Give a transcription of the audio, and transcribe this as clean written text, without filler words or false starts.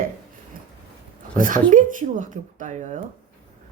300km밖에 못 달려요?